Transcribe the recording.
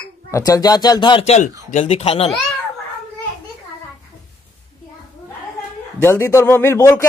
चल जा, चल धर, चल जल्दी खाना ला। जल्दी तोर मम्मी ल बोल के।